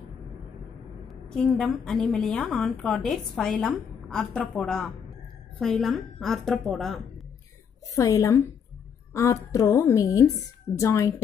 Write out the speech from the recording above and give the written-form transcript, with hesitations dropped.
Kingdom Animalia, non-chordates, phylum Arthropoda. Phylum Arthropoda. Phylum Arthro means joint.